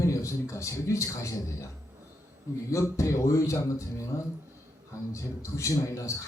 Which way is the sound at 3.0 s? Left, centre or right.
Left.